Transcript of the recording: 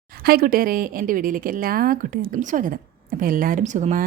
Hi കൂട്ടുകാരെ, എന്റെ വീഡിയോയിലേക്ക് എല്ലാ കൂട്ടുകാർക്കും സ്വാഗതം. അപ്പോൾ എല്ലാവരും സുഖമായി.